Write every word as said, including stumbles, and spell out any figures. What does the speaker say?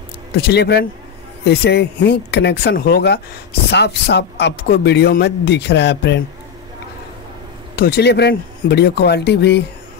तो चलिए फ्रेंड, ऐसे ही कनेक्शन होगा, साफ साफ आपको वीडियो में दिख रहा है फ्रेंड। तो चलिए friend, video quality भी।